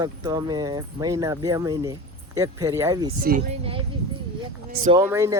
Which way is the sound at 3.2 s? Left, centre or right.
Right.